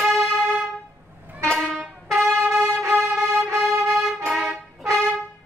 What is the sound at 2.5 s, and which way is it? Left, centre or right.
Violin, centre.